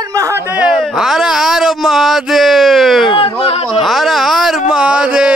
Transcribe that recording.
Har Har Mahadev, Har Har Mahadev.